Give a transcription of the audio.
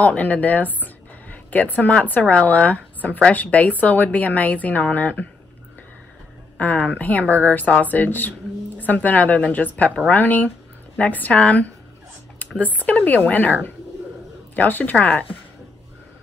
Into this. Get some mozzarella, some fresh basil would be amazing on it. Hamburger sausage, something other than just pepperoni next time. This is going to be a winner. Y'all should try it.